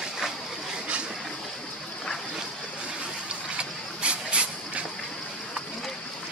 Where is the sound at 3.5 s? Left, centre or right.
Right.